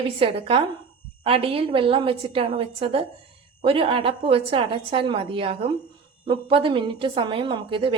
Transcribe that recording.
വേവിച്ചെടുക്കാം. അടിയിൽ വെള്ളം വെച്ചിട്ടാണ് വെച്ചത്. ഒരു അടപ്പ് വെച്ച് അടച്ചാൽ മതിയാകും. 30 മിനിറ്റ് സമയം നമുക്കിത്.